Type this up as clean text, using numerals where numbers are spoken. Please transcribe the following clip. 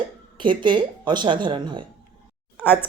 খেতে অসাধারণ হয়। আজ।